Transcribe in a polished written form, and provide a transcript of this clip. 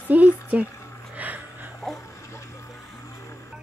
Sister.